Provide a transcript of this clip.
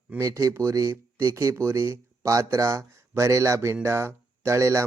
મીઠી પૂરી, તીખી પૂરી, પાતરા, ભરેલા ભીંડા, તળેલા.